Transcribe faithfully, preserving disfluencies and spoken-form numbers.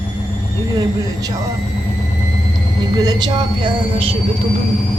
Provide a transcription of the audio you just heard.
I jakby leciała, jakby leciała piana na szyby, to bym.